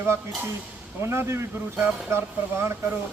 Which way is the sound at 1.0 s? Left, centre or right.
Right.